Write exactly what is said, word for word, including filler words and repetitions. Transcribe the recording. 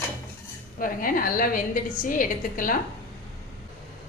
பாருங்க, நல்லா வெந்துடுச்சு, எடுத்துக்கலாம்.